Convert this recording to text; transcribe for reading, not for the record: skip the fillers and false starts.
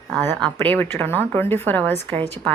அதை அப்படியே விட்டுடணும். 24 ஹவர்ஸ் கழித்து.